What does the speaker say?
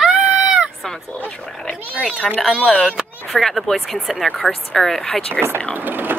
Someone's a little dramatic. All right, time to unload. I forgot the boys can sit in their cars or high chairs now.